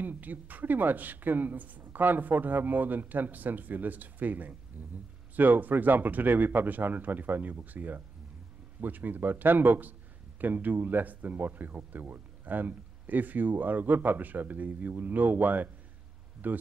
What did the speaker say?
You pretty much can't afford to have more than 10% of your list failing. So, for example, today we publish 125 new books a year, which means about 10 books can do less than what we hope they would. And if you are a good publisher, I believe, you will know why those